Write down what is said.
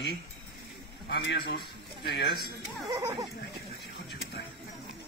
Pan Jezus, gdzie jest? Dajcie, dajcie, chodźcie tutaj.